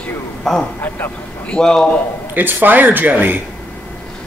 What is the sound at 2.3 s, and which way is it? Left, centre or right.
A man's voice, right.